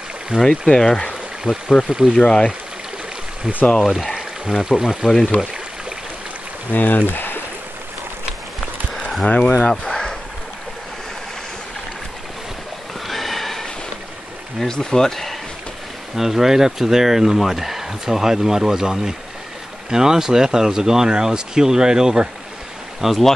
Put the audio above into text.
Right there, looked perfectly dry and solid, and I put my foot into it. And I went up. There's the foot. I was right up to there in the mud. That's how high the mud was on me. And honestly, I thought it was a goner. I was keeled right over. I was lucky.